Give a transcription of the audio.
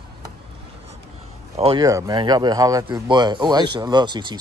Oh yeah, man. Y'all better holler at this boy. Oh, I used to love CT.